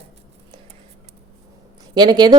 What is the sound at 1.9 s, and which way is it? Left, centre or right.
Speech, centre.